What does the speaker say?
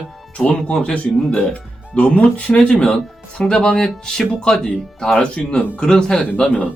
좋은 궁합이 될 수 있는데 너무 친해지면 상대방의 치부까지 다 알 수 있는 그런 사이가 된다면.